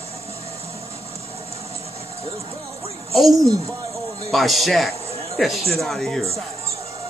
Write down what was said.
Oh! By Shaq. Get that shit out of here.